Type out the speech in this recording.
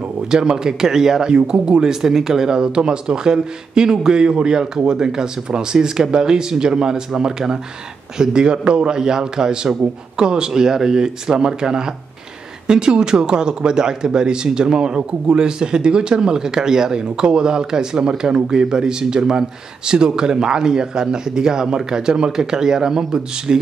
Oo Jarmalka ka ciyaara ayuu ku guuleystay ninka la yihahdo Thomas Tuchel inuu geeyo horyaalka wadankaasi Faransiiska, Paris Saint-Germain, islamarkaana xidigo dhowra ayaa halkaa isagu ka hoos ciyaarayay. Islamarkaana intii uu joogo kooxda kubadda cagta Paris Saint-Germain wuxuu ku guuleystay xidigo Jarmalka ka ciyaaray inuu ka wado halkaa, islamarkaana uu geeyo Paris Saint-Germain. Sidoo kale macalin yaqaana xidigaha markaa Jarmalka ka ciyaara ama Bundesliga.